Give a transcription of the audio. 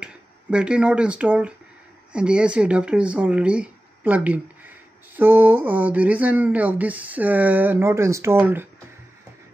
Battery not installed and the AC adapter is already plugged in. So the reason of this not installed.